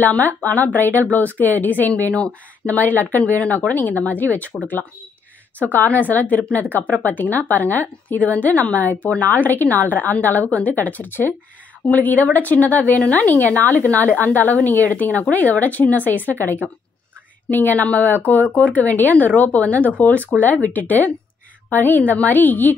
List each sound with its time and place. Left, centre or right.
0.0 s a woman's voice: left
5.6 s a woman's voice: left